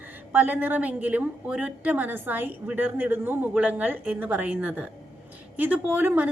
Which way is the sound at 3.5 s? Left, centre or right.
Right.